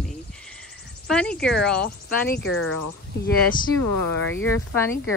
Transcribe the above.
Funny girl, funny girl. Yes, you are. You're a funny girl.